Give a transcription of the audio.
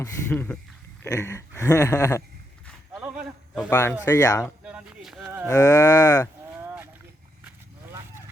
เอาลงกัน ประมาณสักอย่าง เร็วนั่งดีๆ เออ เออ นั่งดี